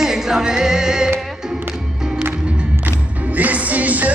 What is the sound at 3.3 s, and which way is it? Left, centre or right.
Music, right.